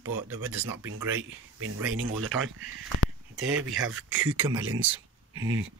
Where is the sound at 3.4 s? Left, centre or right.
Right.